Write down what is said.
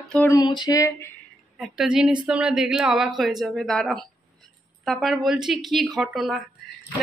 তোর মুছে একটা জিনিস তোমরা দেখলে অবাক হয়ে যাবে, দাঁড়াও তারপর বলছি কি ঘটনা।